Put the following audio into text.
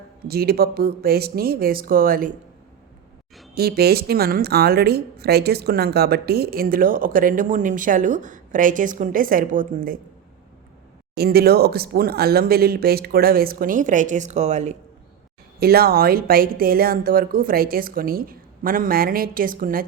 జీడిపప్పు పేస్ట్ని వేసుకోవాలి. ఈ పేస్ట్ని మనం ఆల్రెడీ ఫ్రై చేసుకున్నాం కాబట్టి ఇందులో ఒక 2-3 నిమిషాలు ఫ్రై చేసుకుంటే సరిపోతుంది. ఇందులో ఒక స్పూన్ అల్లం వెల్లుల్లి పేస్ట్ కూడా వేసుకొని ఫ్రై చేసుకోవాలి. ఇలా ఆయిల్ పైకి తేలేంత వరకు ఫ్రై చేసుకొని మనం మ్యారినేట్ చేసుకున్న.